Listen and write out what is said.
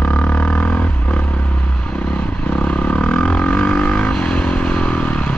(no speech)